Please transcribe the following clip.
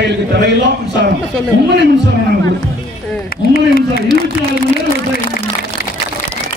தடையெல்லாம் மின்சாரம், மும்முனை மின்சாரம் நாங்கள் கொடுத்தோம். மும்முனை மின்சாரம் 24 மணி நேரம் விவசாயம்.